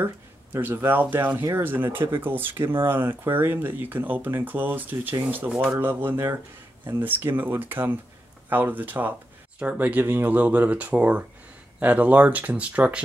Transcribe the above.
There's a valve down here, as in a typical skimmer on an aquarium, that you can open and close to change the water level in there, and the Skimmit would come out of the top. Start by giving you a little bit of a tour. At a large construction